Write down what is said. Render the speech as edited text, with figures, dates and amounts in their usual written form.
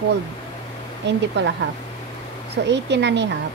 Fold. Eh, hindi pala half. So, 18 and a half.